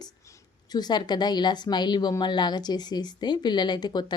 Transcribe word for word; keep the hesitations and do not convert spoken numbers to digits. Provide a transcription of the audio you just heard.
చూసారు కదా, ఇలా స్మైలీ బొమ్మల్లాగా చేసి ఇస్తే పిల్లలైతే కొత్త.